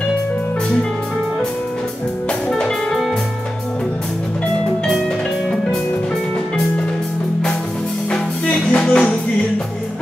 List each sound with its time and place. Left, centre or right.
2.5 s music: centre
8.5 s music: left